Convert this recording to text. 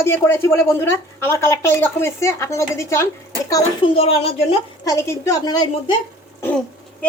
দিয়ে করেছি বলে বন্ধুরা আমার কালারটা এইরকম এসছে। আপনারা যদি চান এই কালার সুন্দর আনার জন্য, তাহলে কিন্তু আপনারা এর মধ্যে।